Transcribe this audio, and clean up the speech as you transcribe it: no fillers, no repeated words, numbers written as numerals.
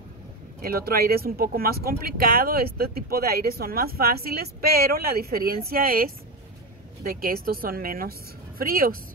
El otro aire es un poco más complicado. Este tipo de aires son más fáciles, pero la diferencia es de que estos son menos fríos.